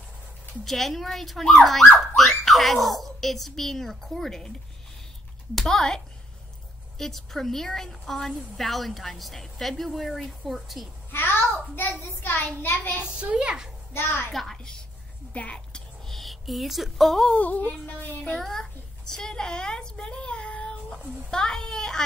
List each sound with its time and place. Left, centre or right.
0.7 s a woman's voice: centre
11.1 s a sound: left
12.1 s a child's voice: left
13.0 s a woman's voice: centre
14.3 s a woman's voice: centre
15.3 s a sound: centre
16.2 s speech: centre
17.3 s speech: left
18.4 s a woman's voice: centre
21.3 s a sound: centre